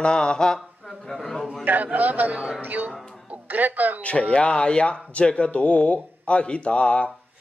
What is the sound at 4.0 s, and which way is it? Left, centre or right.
Speech, left.